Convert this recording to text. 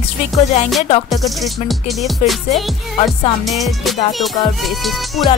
Next week को जाएंगे doctor के ट्रीटमेंट के लिए फिर से, और सामने के दांतों का ब्रेसेस पूरा।